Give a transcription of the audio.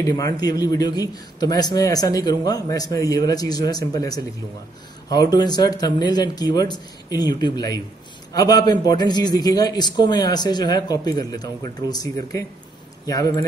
Demand थी ये वाली वीडियो की, तो मैं इसमें ऐसा नहीं करूंगा, मैं इसमें ये वाला चीज जो है सिंपल ऐसे लिख लूंगा, how to insert thumbnails and keywords in YouTube live. अब आप इंपॉर्टेंट चीज देखिएगा, इसको मैं यहाँ से जो है कॉपी कर लेता हूँ, कंट्रोल सी करके। यहाँ पे मैंने